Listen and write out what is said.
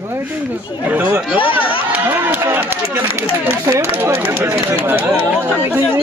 Ik heb het gezien.